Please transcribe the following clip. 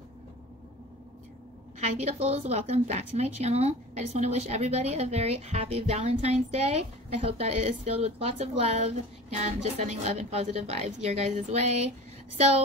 Hi beautifuls, welcome back to my channel. I just want to wish everybody a very happy Valentine's Day. I hope that it is filled with lots of love and just sending love and positive vibes your guys' way. So